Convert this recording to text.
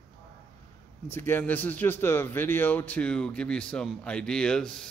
Once again, this is just a video to give you some ideas.